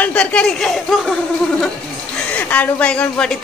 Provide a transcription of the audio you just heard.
ତରକାରୀ ଖାଇବ? ଆଳୁ ବାଇଗଣ ବଡ଼ି।